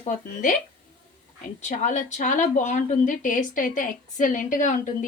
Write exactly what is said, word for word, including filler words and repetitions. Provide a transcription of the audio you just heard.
పోతుంది. అండ్ చాలా చాలా బాగుంటుంది, టేస్ట్ అయితే ఎక్సలెంట్గా ఉంటుంది.